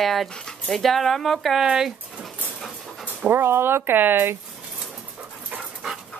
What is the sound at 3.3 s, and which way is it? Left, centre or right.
Speech, right.